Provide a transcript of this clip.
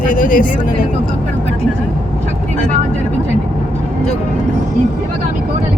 ఏదో చేస్తున్నా నేను. కంకణం కట్టించి శక్తి వివాహం జరిపించండి. ఈ శివగామి కోడలి.